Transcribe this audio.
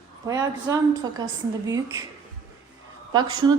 Bayağı güzel mutfak aslında, büyük. Bak şunu.